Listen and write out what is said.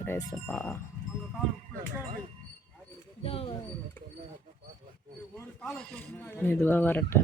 ஏசப்பா. மெதுவாக வரட்டும்.